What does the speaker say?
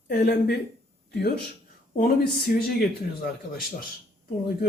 LNB diyor. Onu biz switch'e getiriyoruz arkadaşlar. Burada.